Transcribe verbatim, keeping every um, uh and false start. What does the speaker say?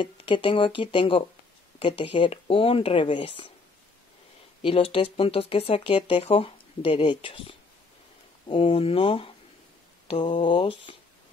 Que tengo aquí, tengo que tejer un revés. Y los tres puntos que saqué tejo derechos. Uno, dos.